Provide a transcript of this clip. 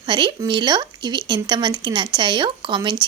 మరి మీలో ఇవి ఎంతమందికి నచ్చాయో కామెంట్.